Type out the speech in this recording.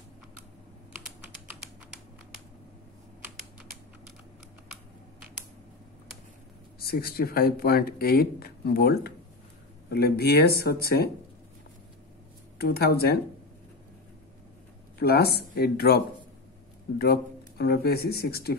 65.8 volt। তাহলে ভিএস হচ্ছে 2000 প্লাস এই ড্রপ আমরা পেয়েছি 65।